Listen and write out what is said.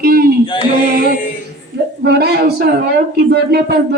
की जय। घोड़ा ऐसा हो कि दौड़ने पर।